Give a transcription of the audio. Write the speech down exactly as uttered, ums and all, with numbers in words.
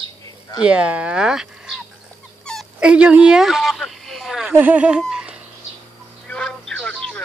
Yeah. Are you here?